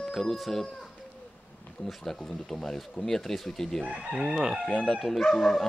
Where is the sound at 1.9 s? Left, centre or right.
Centre.